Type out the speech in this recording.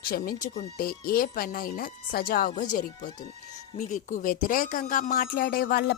క్షమించుకుంటే ఏ పనైనా సజావుగా జరిగిపోతుంది. మీకు వ్యతిరేకంగా మాట్లాడే వాళ్ళ